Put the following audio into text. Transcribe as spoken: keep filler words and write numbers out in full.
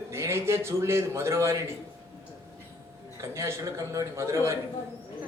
నేనైతే చూడలేదు మధురవాణిని, కన్యాశుల్కంలోని మధురవాణిని.